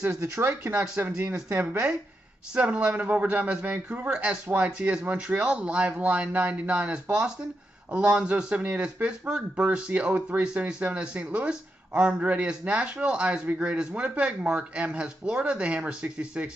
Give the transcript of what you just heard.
As Detroit, Canucks 17 as Tampa Bay, 7-Eleven of Overtime as Vancouver, SYT as Montreal, Live Line 99 as Boston, Alonzo 78 as Pittsburgh, Bursey 0377 as St. Louis, Armed Ready as Nashville, Eyes Be Great as Winnipeg, Mark M has Florida, The Hammer 66